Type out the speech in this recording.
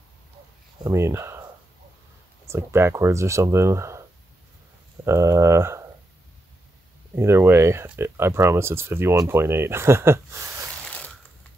I mean, it's like backwards or something. Either way, I promise it's 51.8.